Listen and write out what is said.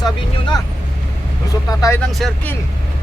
Avenue na. Lusot na tayo ng circle.